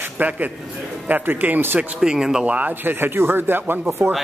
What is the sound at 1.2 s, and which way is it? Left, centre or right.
Speech, right.